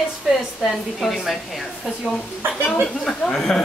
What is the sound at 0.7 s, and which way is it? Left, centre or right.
A woman's voice, centre.